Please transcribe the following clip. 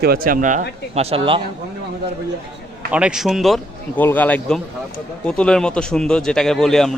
দেখতে পাচ্ছি আমরা মাশাআল্লাহ অনেক সুন্দর গোলগাল, একদম পুতুলের মতো সুন্দর যেটাকে বলি আমরা।